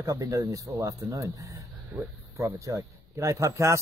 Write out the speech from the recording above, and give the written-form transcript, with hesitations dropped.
I've been doing this for all afternoon. Private joke. G'day, Pubcast.